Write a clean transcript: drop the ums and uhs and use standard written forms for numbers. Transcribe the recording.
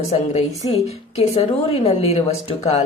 ಸಂಗ್ರಹಿಸಿ ಕೆಸರೂರಿನಲ್ಲಿರುವಷ್ಟು ಕಾಲ.